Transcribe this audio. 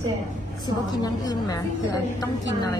สิบ่กินอย่างอื่นไหมคือต้องกินอะไร